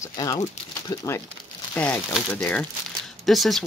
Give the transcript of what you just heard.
Out, put my bag over there. This is